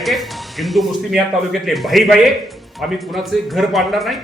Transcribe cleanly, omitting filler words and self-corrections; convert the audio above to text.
हिंदू मुस्लिम या तालुक्यातले भाई भाई, आम्ही कुणाचे घर पाडणार नाही.